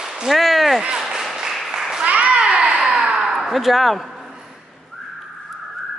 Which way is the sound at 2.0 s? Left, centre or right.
Right.